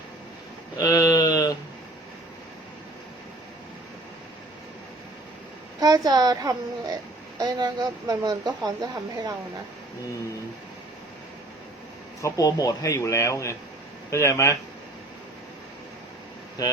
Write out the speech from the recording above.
เออ ถ้าจะทำ ไอ้นั่นก็มันก็พร้อมจะทำให้เรานะ อืม เขาโปรโมทให้อยู่แล้วไงเข้าใจไหม